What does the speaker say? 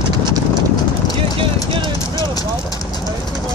Get it real, bro.